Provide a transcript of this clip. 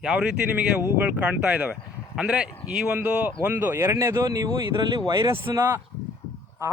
ಯಾವ ರೀತಿ ನಿಮಗೆ ಹೂಗಳು ಕಾಣ್ತಾ ಇದ್ದಾವೆ ಅಂದರೆ ಈ ಒಂದು ಎರಡನೇದು ನೀವು ಇದರಲ್ಲಿ ವೈರಸ್ನ.